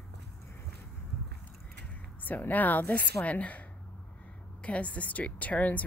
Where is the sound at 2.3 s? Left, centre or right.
Left.